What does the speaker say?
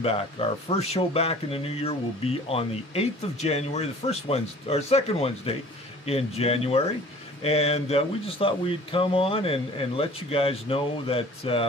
Back. Our first show back in the new year will be on the 8th of January, the first Wednesday or second Wednesday in January. And we just thought we'd come on and let you guys know that